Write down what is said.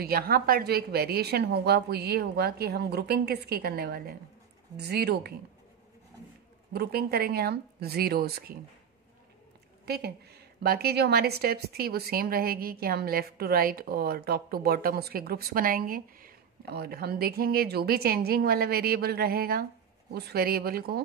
यहाँ पर जो एक वेरिएशन होगा वो ये होगा कि हम ग्रुपिंग किसकी करने वाले हैं, ज़ीरो की। ग्रुपिंग करेंगे हम ज़ीरोज़ की, ठीक है। बाकी जो हमारे स्टेप्स थी वो सेम रहेगी कि हम left to right और top to bottom उसके ग्रुप्स बनाएंगे और हम देखेंगे जो भी चेंजिंग वाला वेरिएबल रहेगा उस वेरिएबल को।